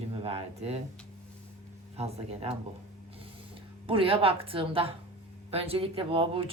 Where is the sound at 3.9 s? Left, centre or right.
Centre.